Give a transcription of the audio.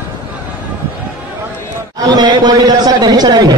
में कोई भी दर्शक नहीं चढ़ेंगे।